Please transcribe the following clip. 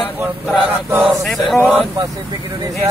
Kontraktor Chevron Pasifik Indonesia.